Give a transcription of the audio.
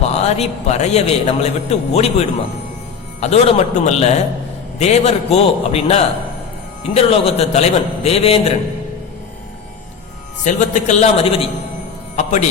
பாரி பறையவே நம்மளை விட்டு ஓடி போயிடுமா. அதோடு மட்டுமல்ல, தேவர் கோ அப்படின்னா இந்திரலோகத்து தலைவன் தேவேந்திரன், செல்வத்துக்கெல்லாம் அதிபதி. அப்படி.